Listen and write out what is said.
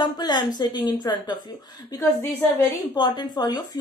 Example I am setting in front of you because these are very important for your future.